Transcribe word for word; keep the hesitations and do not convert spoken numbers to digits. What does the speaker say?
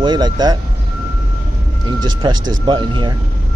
Away like that. And you just press this button here.